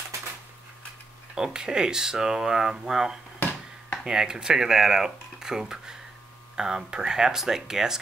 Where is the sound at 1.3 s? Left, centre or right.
Centre.